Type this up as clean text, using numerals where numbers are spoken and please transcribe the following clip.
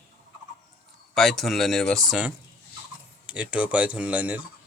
Python লাইনের বাচ্চা, এটাও পাইথন লাইনের।